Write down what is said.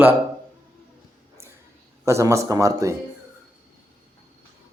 कसा मस्का मारतोय.